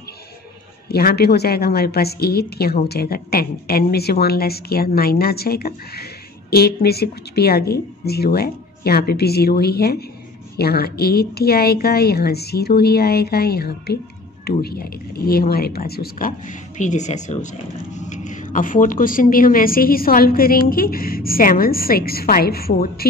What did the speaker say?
यहाँ पे हो जाएगा हमारे पास 8, यहाँ हो जाएगा 10, 10 में से 1 लेस किया 9 आ जाएगा। 8 में से कुछ भी आगे 0 है, यहाँ पे भी 0 ही है, यहाँ 8 ही आएगा, यहाँ 0 ही आएगा, यहाँ पे 2 ही आएगा। ये हमारे पास उसका प्रीडिसेसर हो जाएगा। अब फोर्थ क्वेश्चन भी हम ऐसे ही सॉल्व करेंगे। 7 6 5 4 3।